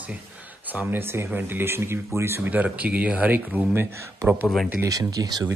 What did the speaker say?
सामने से वेंटिलेशन की भी पूरी सुविधा रखी गई है, हर एक रूम में प्रॉपर वेंटिलेशन की सुविधा।